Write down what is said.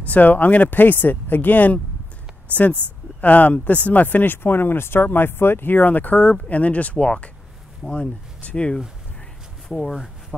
So I'm going to pace it. Again, since this is my finish point, I'm going to start my foot here on the curb and then just walk. 1, 2, 4,